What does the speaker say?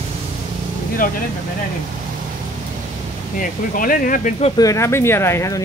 อยู่ที่เราจะเล่นแบบไหนได้เลย นี่เป็นของเล่นนะฮะเป็นเพลิดเพลินนะไม่มีอะไรฮะตัวนี้